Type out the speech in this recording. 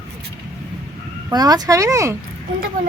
পোনা মাছ খাবি না? কোনটা?